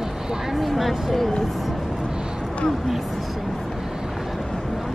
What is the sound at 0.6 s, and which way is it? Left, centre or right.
Speech, centre.